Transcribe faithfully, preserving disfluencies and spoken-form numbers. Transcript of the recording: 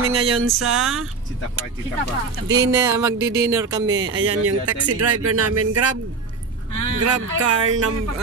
Kami ngayon sa Chitapa, Chitapa. Dinner, magdi-dinner kami. Ayan yung taxi driver namin. Grab Grab car number.